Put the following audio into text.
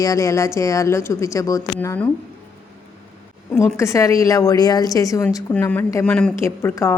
ఎలా చేయాలో చూపించబోతున్నాను. ఒక్కసారి ఇలా వడియాలు చేసి ఉంచుకున్నామంటే మనకి ఎప్పుడు.